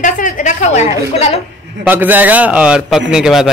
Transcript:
रखा हुआ है, उसको डालो। पक जाएगा और पकने के बाद।